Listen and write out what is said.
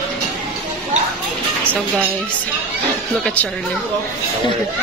So guys, look at Charlie.